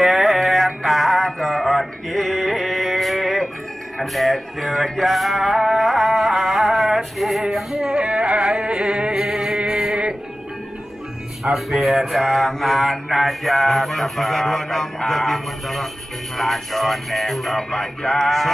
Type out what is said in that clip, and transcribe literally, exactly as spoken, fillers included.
Kagoti sejati. Apirangan aja Nomor tiga dua enam jadi mendarat dengan lagone kebaca.